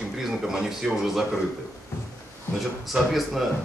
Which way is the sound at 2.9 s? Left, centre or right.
Centre.